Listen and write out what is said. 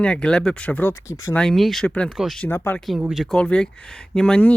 Gleby, przewrotki przy najmniejszej prędkości na parkingu, gdziekolwiek. Nie ma nic.